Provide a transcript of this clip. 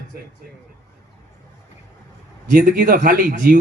જિંદગી તો ખાલી જીવ.